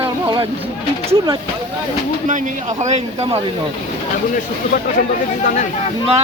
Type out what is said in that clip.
বলেন কিচ্ছু নাই, নাই, আসলে ইনকাম আর আগুনের সূত্রপাতটা সম্পর্কে কিছু জানেন? না।